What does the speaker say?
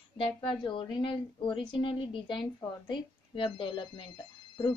That was originally designed for the web development.